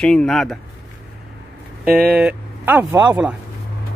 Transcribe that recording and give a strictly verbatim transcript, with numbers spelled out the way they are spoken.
Em nada. É, a válvula.